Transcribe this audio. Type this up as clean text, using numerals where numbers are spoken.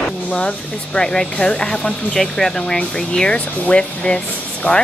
Love this bright red coat. I have one from J. Crew I've been wearing for years with this scarf.